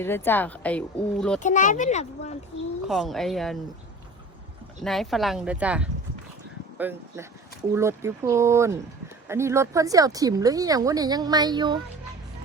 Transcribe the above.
เด้อจ้าไออูรถ Can I have another one, please? ของไอ้อันนายฝรั่งเด้อจ้าเบิ่งนะอูรถอยู่พูนอันนี้รถเพิ่นสิเอาถิ่มหรืออหย่างวะนี่ยังไม่อยู่